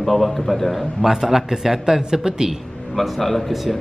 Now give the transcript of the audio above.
Bawa kepada masalah kesihatan seperti masalah kesihatan.